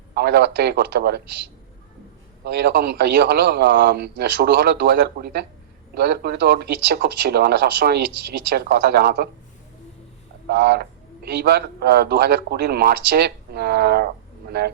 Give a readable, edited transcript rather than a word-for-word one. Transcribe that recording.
আহমেদাবাদ থেকেই করতে পারে। তো এরকম ইয়ে হলো, শুরু হলো 2020-তে। 2020-তে ওর ইচ্ছে খুব ছিল, মানে সবসময় ইচ্ছের কথা জানাতো। তার এইবার 2020-র মার্চে মানে।